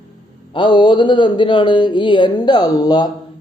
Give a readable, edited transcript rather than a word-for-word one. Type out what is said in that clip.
ആ ഓതുന്നത് എന്തിനാണ്? ഈ എന്റെ അള്ളാഹ്.